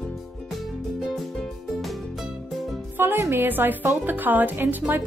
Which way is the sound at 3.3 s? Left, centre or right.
Right.